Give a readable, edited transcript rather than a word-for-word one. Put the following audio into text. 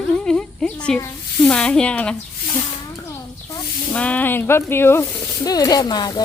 ชื่อมาเฮียนะ มาเห็นพดบิวดื้อแท้มาจ้ะ.